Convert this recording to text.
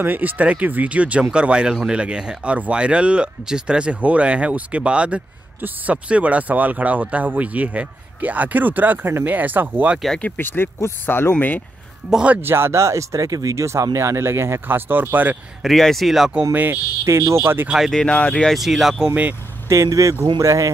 में इस तरह के वीडियो जमकर वायरल होने लगे हैं और वायरल जिस तरह से हो रहे हैं उसके बाद जो सबसे बड़ा सवाल खड़ा होता है वो ये है कि आखिर उत्तराखंड में ऐसा हुआ क्या कि पिछले कुछ सालों में बहुत ज़्यादा इस तरह के वीडियो सामने आने लगे हैं। ख़ासतौर पर रिहायशी इलाकों में तेंदुओं का दिखाई देना, रिहायशी इलाकों में तेंदुए घूम रहे।